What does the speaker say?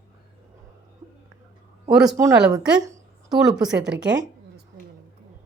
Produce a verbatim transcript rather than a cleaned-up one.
ஒரு ஸ்பூன் அளவுக்கு தூள் உப்பு சேர்த்துருக்கேன்.